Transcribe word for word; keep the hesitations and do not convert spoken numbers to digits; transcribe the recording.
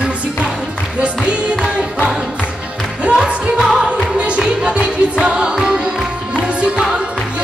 Музикант, jaz mi fant, razkrivaj me žiga deklica. Muzikant.